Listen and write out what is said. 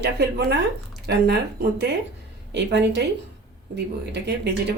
এটা ফেলবো না, রান্নার মধ্যে এই পানিটাই দিব। এটাকে ভেজিটেবল।